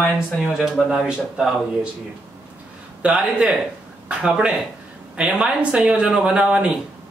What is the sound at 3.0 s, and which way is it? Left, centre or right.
A man's voice, centre.